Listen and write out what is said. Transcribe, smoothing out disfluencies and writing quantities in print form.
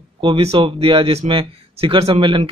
को भी सौंप दिया, जिसमें शिखर सम्मेलन।